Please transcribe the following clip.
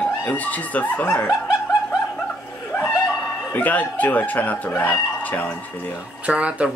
It was just a fart. We gotta do a try not to rap challenge video. Try not to.